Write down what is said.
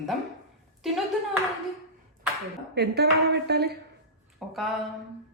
తినొద్దు నాన్న ఇది. ఎంత నానబెట్టాలి? ఒక